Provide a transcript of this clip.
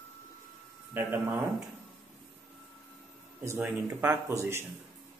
that the mount is going into park position.